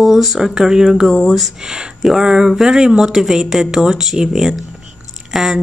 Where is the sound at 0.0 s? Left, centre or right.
Centre.